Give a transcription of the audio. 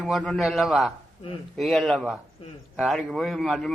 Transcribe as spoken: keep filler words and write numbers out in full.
పోతుండే ఎల్లవా ఈ ఎల్లవా ఆడికి పోయి మధ్య.